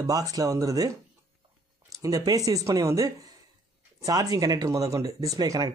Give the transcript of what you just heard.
பாக்ஸில் வந்துடுது. இந்த பேஸ்ட் யூஸ் பண்ணி வந்து சார்ஜிங் கனெக்டர் முதற்கொண்டு டிஸ்பிளே கனெக்ட்.